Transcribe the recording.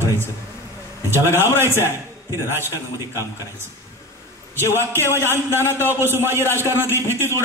घाबरायचं, ज्याला घाबरायचं आहे तिने राजकारणामध्ये काम करायचं. जे वाक्य आहे माझ्या अंतर्ज्ञानात तेव्हापासून माझी राजकारणातली भीतीच.